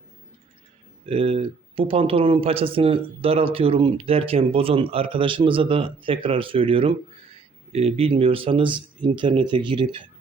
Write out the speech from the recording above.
Bu pantolonun paçasını daraltıyorum derken bozan arkadaşımıza da tekrar söylüyorum. Bilmiyorsanız internete girip